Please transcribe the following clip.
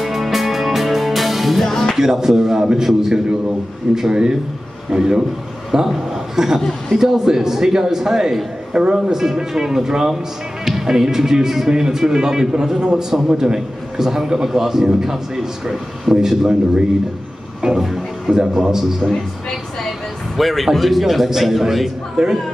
Give it up for Mitchell, who's going to do a little intro here. How are you doing? No? He does this. He goes, hey, everyone, this is Mitchell on the drums. And he introduces me, and it's really lovely, but I don't know what song we're doing because I haven't got my glasses on. I can't see his screen. Well, you should learn to read without glasses, don't you? Specsavers. Where he I do go to Specsavers. They're in.